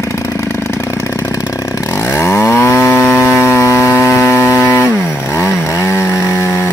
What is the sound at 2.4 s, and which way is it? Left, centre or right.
Chainsaw, left.